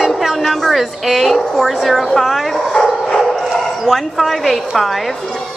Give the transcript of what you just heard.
Impound number is A405-1585.